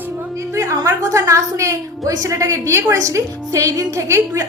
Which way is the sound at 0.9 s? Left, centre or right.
Right.